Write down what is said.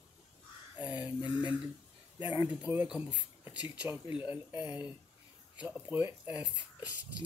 Men hver gang du prøver at komme på TikTok, eller så prøve at.